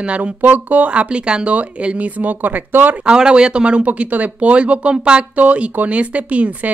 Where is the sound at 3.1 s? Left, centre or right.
Right.